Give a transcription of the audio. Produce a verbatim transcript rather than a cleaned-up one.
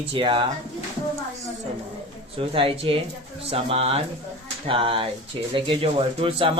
ત્રિજ્યા શું થાય છે? સમાન થાય છે. એટલે કે જો વર્તુળ સમાન.